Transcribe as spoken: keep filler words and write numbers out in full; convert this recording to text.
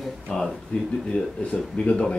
Uh, he, he is a bigger dog than.